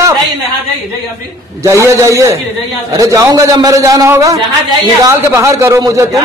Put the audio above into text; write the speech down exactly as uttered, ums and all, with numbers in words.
जाइए ना, हाँ, जाइए जाइए अभी। जाइए जाइए। अरे जाऊंगा जब मेरे जाना होगा। जहाँ जाइए। निकाल के बाहर करो मुझे तुम।